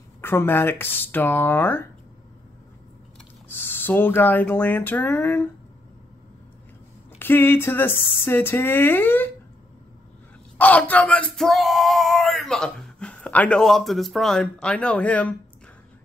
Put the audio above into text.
Chromatic Star. Soul Guide Lantern. Key to the City. Optimus Prime! I know Optimus Prime. I know him.